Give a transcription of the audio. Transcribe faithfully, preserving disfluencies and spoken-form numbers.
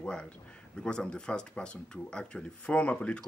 World, because I'm the first person to actually form a political